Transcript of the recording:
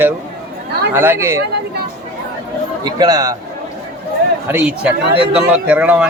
అలాగే ఇక్కడ అంటే ఈ చక్రతీర్థంలో తిరగడం.